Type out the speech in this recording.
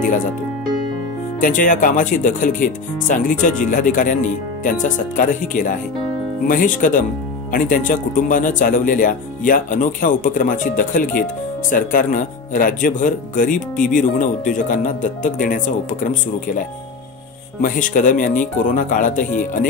दिला जातो. त्यांच्या या कामाची दखल घेत सांगलीच्या जिल्हाधिकाऱ्यांनी त्यांचा सत्कारही केला आहे. महेश कदम आणि त्यांच्या कुटुंबानं चालवलेल्या या अनोख्या उपक्रमाची दखल घेत सरकारनं राज्यभर गरीब टीबी रुग्ण उद्योजकांना दत्तक देण्याचा उपक्रम सुरू केलाय. महेश कदम यांनी कोरोना काळातही अनेक